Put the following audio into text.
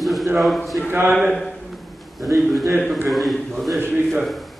Същите работи се каеме. Нали, дойде тук един младеж, вика,